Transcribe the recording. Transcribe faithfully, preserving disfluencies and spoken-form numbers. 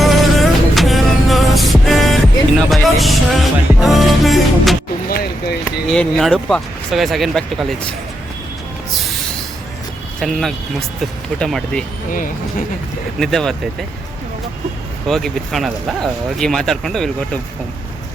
ಇನ್ನೊಬ್ಬ ಇಲ್ಲಿ, ಇನ್ನೊಬ್ಬ ಅಲ್ಲಿ. ಏನು ನಡುಪ. So guys, again back to college. ಚೆನ್ನಾಗಿ ಮಸ್ತ್ ಊಟ ಮಾಡಿದ್ವಿ, ನಿದ್ದೆ ಬರ್ತೈತೆ. ಹೋಗಿ ಬಿತ್ಕೊಳೋದಲ್ಲ, ಹೋಗಿ ಮಾತಾಡ್ಕೊಂಡು will go to home.